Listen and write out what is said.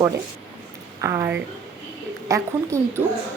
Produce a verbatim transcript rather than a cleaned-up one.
করে। আর এখন কিন্তু।